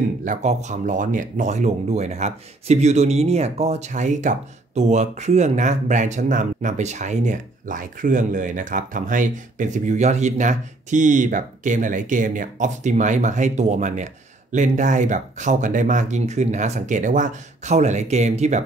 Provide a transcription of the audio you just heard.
แล้วก็ความร้อนเนี่ยน้อยลงด้วยนะครับ CPU ตัวนี้เนี่ยก็ใช้กับตัวเครื่องนะแบรนด์ชั้นนำนำไปใช้เนี่ยหลายเครื่องเลยนะครับทำให้เป็น CPU ยอดฮิตนะที่แบบเกมหลาย ๆ เกมเนี่ย optimize มาให้ตัวมันเนี่ยเล่นได้แบบเข้ากันได้มากยิ่งขึ้นนะฮะสังเกตได้ว่าเข้าหลาย ๆ เกมที่แบบ